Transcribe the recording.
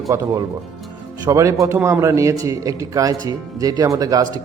কথা বলবো। সবারই প্রথম আমরা নিয়েছি একটি কাঁচি, যেটি আমাদের গাছটি।